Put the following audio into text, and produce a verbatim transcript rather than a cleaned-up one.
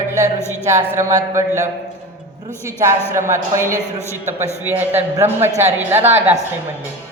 पडलं, ऋषीच्या आश्रमात पडलं. ऋषीच्या आश्रमात पहिलेच ऋषी तपस्वी आहेत आणि ब्रह्मचारीला राग असते म्हणले.